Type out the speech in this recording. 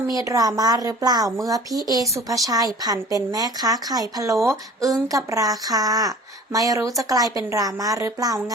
มีดราม่าหรือเปล่าเมื่อพี่เอ ศุภชัยผันเป็นแม่ค้าไข่พะโล้อึ้งกับราคา ไม่รู้จะกลายเป็นดราม่าหรือเปล่า